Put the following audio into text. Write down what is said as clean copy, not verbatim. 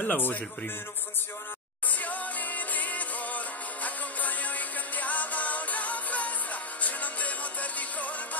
Bella voce il primo. Non funziona.